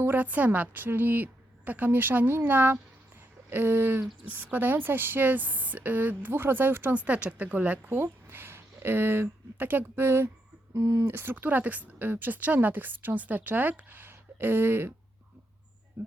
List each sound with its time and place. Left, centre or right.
0.0 s speech: right
4.3 s speech: right
6.9 s a woman's voice: right
7.9 s speech: right
10.8 s speech: right
11.0 s speech: right